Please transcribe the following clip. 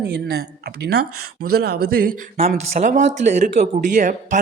என்ன அப்படின்னா, முதலாவது நாம் இந்த ஸலவாத்தில் இருக்கக்கூடிய